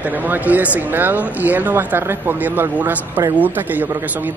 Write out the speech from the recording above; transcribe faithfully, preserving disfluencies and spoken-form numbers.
Tenemos aquí designados y él nos va a estar respondiendo algunas preguntas que yo creo que son